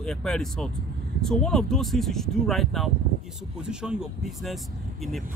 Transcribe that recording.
Epe Resort. So one of those things you should do right now is to position your business in a